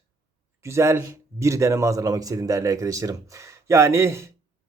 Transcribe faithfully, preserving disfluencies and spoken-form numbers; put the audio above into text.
güzel bir deneme hazırlamak istedim değerli arkadaşlarım. Yani.